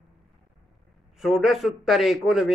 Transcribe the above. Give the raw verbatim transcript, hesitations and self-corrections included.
षोडशोत्तर एकोन।